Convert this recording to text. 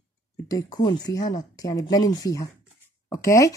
بده يكون فيها not، يعني بدنا ننفيها، okay.